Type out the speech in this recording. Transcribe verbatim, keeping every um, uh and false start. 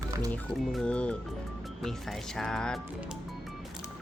มีคู่มือ มีสายชาร์จ